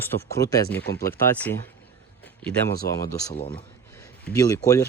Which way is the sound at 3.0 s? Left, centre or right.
Centre.